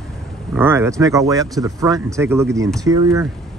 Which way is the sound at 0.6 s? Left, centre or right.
Centre.